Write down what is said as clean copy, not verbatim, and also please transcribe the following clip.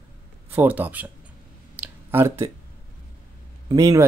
Fourth option. அடுத்து மீன்.